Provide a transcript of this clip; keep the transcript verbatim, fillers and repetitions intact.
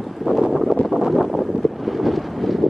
(no speech)